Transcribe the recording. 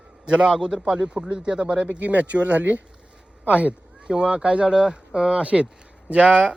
ज्याला अगोदर पालवी फुटली होती ती आता बऱ्यापैकी मॅच्युअर झाली आहेत. किंवा काही झाडं अशी आहेत ज्या.